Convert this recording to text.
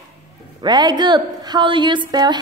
Very good. How do you spell